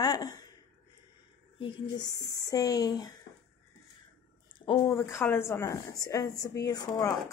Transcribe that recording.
You can just see all the colours on it. It's a beautiful rock.